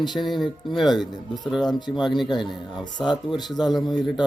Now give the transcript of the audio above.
Pension एक मिळावी नाही, दुसरं आमची मागणी काही नाही. 7 वर्ष झालं मग रिटायर.